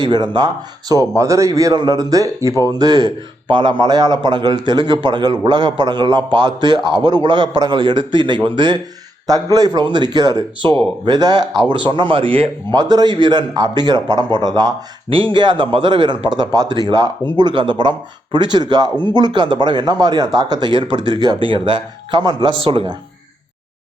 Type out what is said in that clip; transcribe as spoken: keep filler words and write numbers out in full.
வீரன் தான். ஸோ மதுரை வீரன்லேருந்து இப்போ வந்து பல மலையாள படங்கள், தெலுங்கு படங்கள், உலக படங்கள்லாம் பார்த்து அவர் உலக படங்கள் எடுத்து இன்றைக்கி வந்து தக் லைஃப்பில் வந்து நிற்கிறாரு. ஸோ விதை அவர் சொன்ன மாதிரியே மதுரை வீரன் அப்படிங்கிற படம் போடுறது தான். நீங்கள் அந்த மதுரை வீரன் படத்தை பார்த்துட்டீங்களா? உங்களுக்கு அந்த படம் பிடிச்சிருக்கா? உங்களுக்கு அந்த படம் என்ன மாதிரியான தாக்கத்தை ஏற்படுத்தியிருக்கு அப்படிங்கிறத கமெண்ட்ல சொல்லுங்கள்.